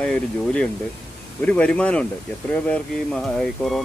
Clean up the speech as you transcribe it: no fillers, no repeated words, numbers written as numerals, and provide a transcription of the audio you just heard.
ഒരു ജോലിയുണ്ട്, ഒരു വരുമാനമുണ്ട്. എത്രയോ പേർക്ക് ഈ കൊറോണ.